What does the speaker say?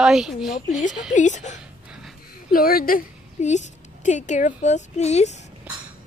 No, please, please. Lord, please take care of us, please.